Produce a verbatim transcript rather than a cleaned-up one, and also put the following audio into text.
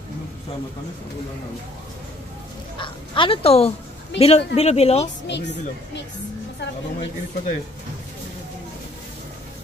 Sa matamis o wala na? Ano to? Bilo, bilo, bilo? Mix, mix. Bilo-bilo. Mix. Masarap. Habang may kinit pa tayo.